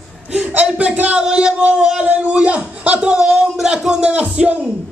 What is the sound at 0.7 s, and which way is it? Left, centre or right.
Speech, right.